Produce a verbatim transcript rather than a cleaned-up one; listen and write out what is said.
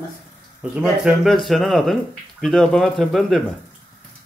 O zaman tembel senin adın. Bir daha bana tembel deme.